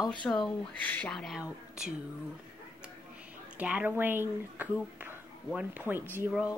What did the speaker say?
Also, shout out to Gatling Coop 1.0.